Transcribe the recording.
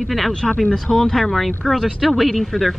We've been out shopping this whole entire morning. The girls are still waiting for their